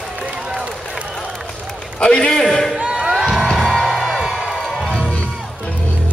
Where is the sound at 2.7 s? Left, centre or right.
Right.